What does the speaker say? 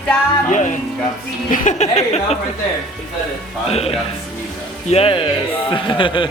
Yeah. There you go, right there. You said it. 반갑습니다. Yes.